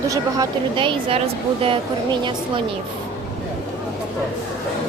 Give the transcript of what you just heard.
Дуже багато людей, і зараз буде корміння слонів.